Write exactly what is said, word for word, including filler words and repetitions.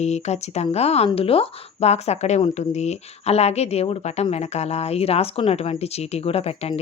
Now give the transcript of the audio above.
ఖచ్చితంగా అందులో బాక్స్ అక్కడే ఉంటుంది. అలాగే దేవుడి పటం వెనకాల ఈ రాసుకున్నటువంటి చీటీ కూడా పెట్టండి.